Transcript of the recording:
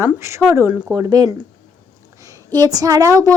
স্মরণ করবেন। এছাড়াও।